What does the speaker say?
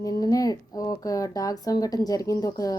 నిన్ననే ఒక డాగ్ సంఘటన జరిగింది. ఒక.